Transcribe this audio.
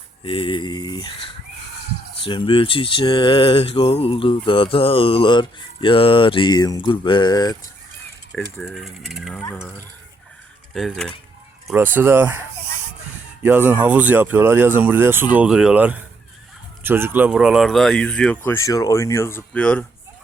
Hey. Sümbül çiçek oldu da dağlar, yarim gurbet elde ağlar elde. Burası da yazın havuz yapıyorlar. Yazın burada su dolduruyorlar. Çocuklar buralarda yüzüyor, koşuyor, oynuyor, zıplıyor.